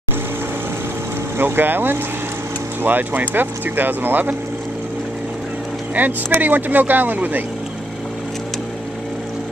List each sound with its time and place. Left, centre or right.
1.4 s speech: right
5.9 s speech: right